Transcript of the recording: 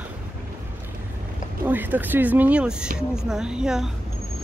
Ой, так все изменилось, не знаю, я.